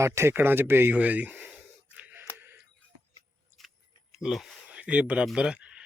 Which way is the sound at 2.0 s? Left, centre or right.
Right.